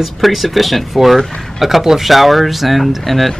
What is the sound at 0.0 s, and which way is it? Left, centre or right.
Speech, centre.